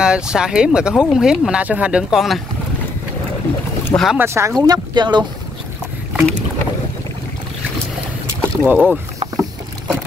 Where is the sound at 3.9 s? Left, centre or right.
Left.